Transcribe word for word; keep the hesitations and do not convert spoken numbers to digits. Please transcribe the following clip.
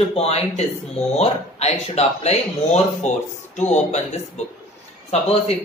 Point is more, I should apply more force to open this book. Suppose if